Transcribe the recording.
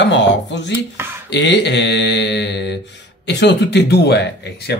Metamorfosi e sono tutti e due, insieme.